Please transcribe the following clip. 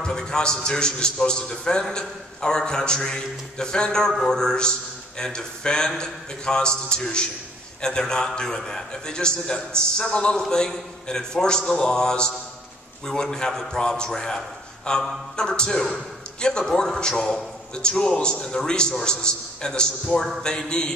The Constitution is supposed to defend our country, defend our borders, and defend the Constitution. And they're not doing that. If they just did that simple little thing and enforced the laws, we wouldn't have the problems we're having. Number two, give the Border Patrol the tools and the resources and the support they need.